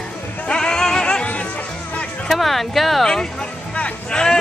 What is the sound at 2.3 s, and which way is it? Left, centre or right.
Speech, centre.